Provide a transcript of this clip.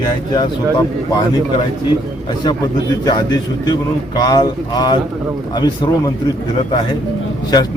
घ्यायच्या, स्वतः पाहणी करायची, अशा पद्धतीचे आदेश होते. म्हणून काल, आज आम्ही सर्व मंत्री फिरत आहे. शासन.